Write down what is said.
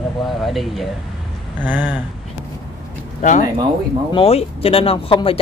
Nó phải đi vậy. À. Đó. Cái này mối, mối cho nên không phải.